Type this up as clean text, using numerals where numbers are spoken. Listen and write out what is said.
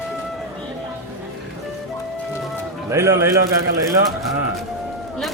લઈ લો, લઈ લો કાકા, લઈ લો. હા.